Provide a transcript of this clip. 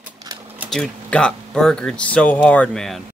Dude got burgered so hard, man.